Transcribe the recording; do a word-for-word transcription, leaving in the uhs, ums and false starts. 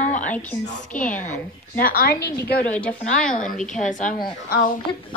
Now I can scan. Now I need to go to a different island because I won't. I'll get.